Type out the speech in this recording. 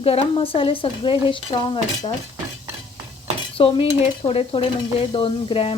गरम मसाले सगळे हे स्ट्रॉंग असतात. सो मी हे थोडे थोडे म्हणजे 2 ग्रॅम.